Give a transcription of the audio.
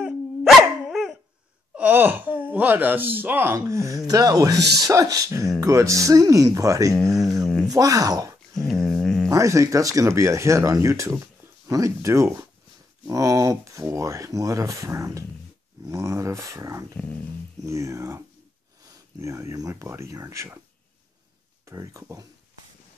Oh, what a song. That was such good singing, buddy. Wow. I think that's going to be a hit on YouTube. I do. Oh, boy. What a friend. What a friend. Yeah. Yeah, you're my buddy, aren't you? Very cool.